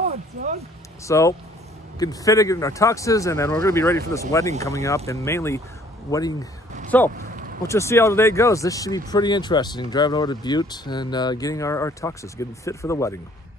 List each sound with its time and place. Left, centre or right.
1.0 s speech: centre
7.2 s a sound: right
7.6 s speech: centre